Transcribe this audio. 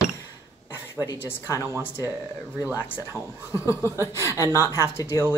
Everybody just kind of wants to relax at home and not have to deal